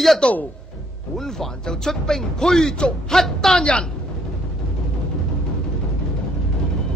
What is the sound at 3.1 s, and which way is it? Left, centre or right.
Speech, centre.